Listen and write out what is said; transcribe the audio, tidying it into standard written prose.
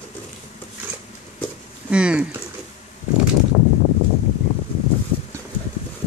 อืม